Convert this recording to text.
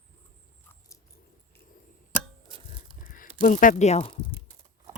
เบิ่งแป๊บเดียว